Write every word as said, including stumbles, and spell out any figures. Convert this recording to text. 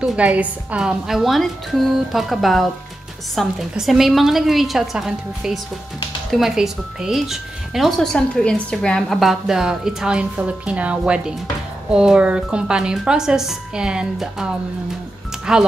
Guys, um, I wanted to talk about something kasi may mga nag-reach out sa akin through Facebook, through my Facebook page, and also some through Instagram about the Italian-Filipina wedding or kung paano yung process and um, how long.